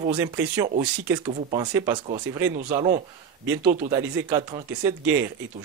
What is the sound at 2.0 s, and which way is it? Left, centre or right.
Speech, centre.